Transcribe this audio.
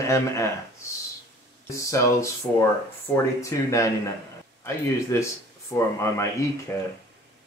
MS. This sells for $42.99. I use this on my eKit.